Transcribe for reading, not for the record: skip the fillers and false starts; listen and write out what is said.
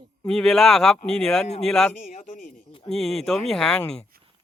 มีเวลาครับ นี่นี่ละ นี่ละ นี่ เอาตัวนี้นี่ นี่ ตัวมีหางนี่